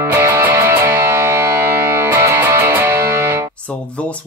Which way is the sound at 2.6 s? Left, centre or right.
Right.